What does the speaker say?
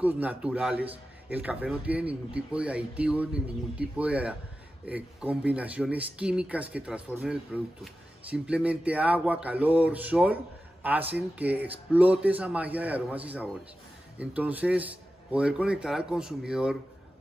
Naturales. El café no tiene ningún tipo de aditivos ni ningún tipo de combinaciones químicas que transformen el producto. Simplemente agua, calor, sol hacen que explote esa magia de aromas y sabores. Entonces, poder conectar al consumidor.